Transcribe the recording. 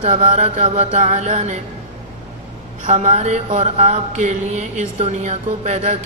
तबारक व तआला ने हमारे और आपके लिए इस दुनिया को पैदा।